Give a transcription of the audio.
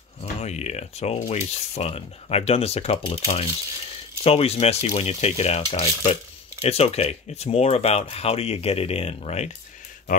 Oh yeah, it's always fun. I've done this a couple of times. It's always messy when you take it out, guys, but it's okay. It's more about how do you get it in, right? All